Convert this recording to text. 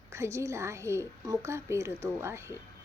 खजील आहे, मुका पेरतो आहे.